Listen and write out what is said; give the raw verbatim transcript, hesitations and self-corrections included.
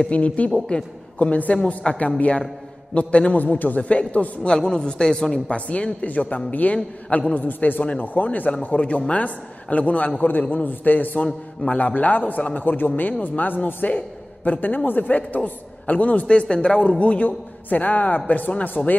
Definitivo que comencemos a cambiar. No tenemos muchos defectos, algunos de ustedes son impacientes, yo también, algunos de ustedes son enojones, a lo mejor yo más, algunos, a lo mejor de algunos de ustedes son mal hablados, a lo mejor yo menos, más, no sé, pero tenemos defectos. Algunos de ustedes tendrá orgullo, será persona soberbia.